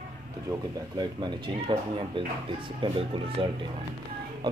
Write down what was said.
तो जो कि बैकलाइट मैंने चेंज कर दी है, देख सकते हैं बिल्कुल रिजल्ट है।